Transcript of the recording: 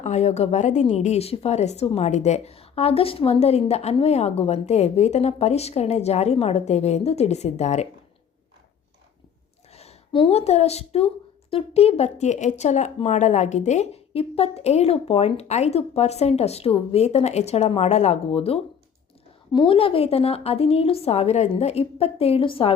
ಆಯೋಗ ವರದಿ ನೀಡಿ ಶಿಫಾರಸು ಮಾಡಿದೆ. ಆಗಸ್ಟ್ 1ರಿಂದ ಅನ್ವಯ ಆಗುವಂತೆ ವೇತನ ಪರಿಷ್ಕರಣೆ ಜಾರಿ ಮಾಡುತ್ತೇವೆ ಎಂದು ತಿಳಿಸಿದ್ದಾರೆ. 30ರಷ್ಟು ತುಟ್ಟಿ ಭತ್ಯೆ ಹೆಚ್ಚಳ ಮಾಡಲಾಗಿದೆ. 27.5% ಅಷ್ಟು ವೇತನ ಹೆಚ್ಚಳ ಮಾಡಲಾಗುವುದು. ಮೂಲ ವೇತನ 17,000ರಿಂದ 27,000.